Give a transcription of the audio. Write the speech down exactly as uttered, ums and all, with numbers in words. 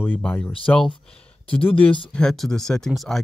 By yourself. To do this, head to the settings icon.